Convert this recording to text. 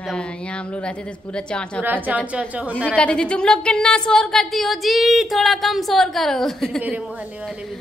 यहाँ हम लोग रहते थे पूरा चाव चाव पूरा चाव चाव चाव होता दीदी कहती थी तुम लोग कितना शोर करती हो जी, थोड़ा कम शोर करो। मेरे मोहल्ले वाले भी।